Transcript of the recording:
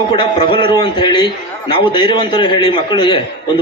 ಕೂಡ ಪ್ರಬಲರು ಅಂತ ಹೇಳಿ, ನಾವು ಧೈರ್ಯವಂತರು ಹೇಳಿ ಮಕ್ಕಳಿಗೆ ಒಂದು.